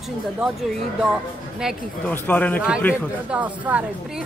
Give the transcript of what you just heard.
Da dođu i do nekih... Da ostvare neki prihod. Da ostvare prihod.